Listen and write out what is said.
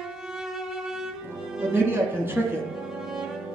But maybe I can trick it.